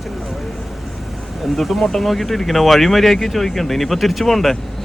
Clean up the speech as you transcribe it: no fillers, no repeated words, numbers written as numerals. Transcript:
എന്തൊട്ട് മൊട്ടം നോക്കിയിട്ട് ഇരിക്കണ? വഴി മര്യാദക്ക് ചോദിക്കണ്ടേ? ഇനിയിപ്പോ തിരിച്ചു പോണ്ടേ?